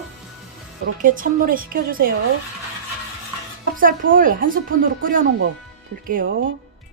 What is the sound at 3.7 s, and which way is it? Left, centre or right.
Speech, right.